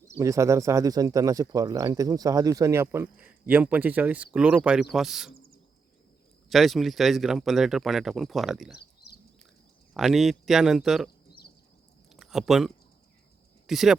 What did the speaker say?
म्हणजे साधारण 6 दिवसांनी तणनाशक फवारलं आणि त्यातून 6 दिवसांनी आपण M45 chlorpyrifos 40 milli 40 ग्राम 15 लिटर पाण्यात टाकून फवारा दिला. आणि त्यानंतर आपण तिसऱ्या.